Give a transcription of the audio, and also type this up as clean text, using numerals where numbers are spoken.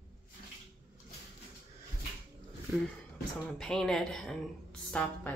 Someone painted and stopped by.